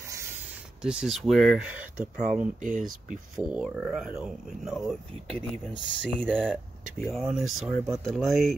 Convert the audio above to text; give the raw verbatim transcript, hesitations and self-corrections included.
This is where the problem is before. I don't even know if you could even see that, to be honest. Sorry about the light.